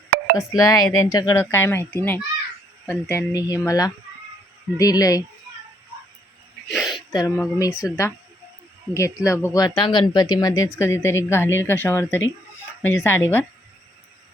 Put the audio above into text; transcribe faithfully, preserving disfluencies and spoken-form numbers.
कसलं आहे त्यांच्याकडं काय माहिती नाही, पण त्यांनी हे मला दिलं आहे. तर मग मी सुद्धा घेतलं. बघू आता गणपतीमध्येच कधीतरी घालेल कशावर तरी, म्हणजे साडीवर.